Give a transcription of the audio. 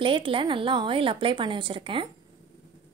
பிளேட்டில் நல்லா oil apply பண்ணி வச்சுருக்கேன்.